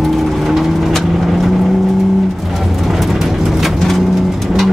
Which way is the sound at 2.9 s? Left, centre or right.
Centre.